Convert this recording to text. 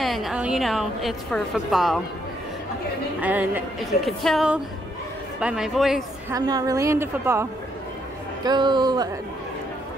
Oh, you know, it's for football. And if you could tell by my voice, I'm not really into football. Go.